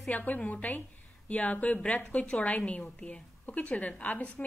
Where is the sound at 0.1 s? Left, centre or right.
Left.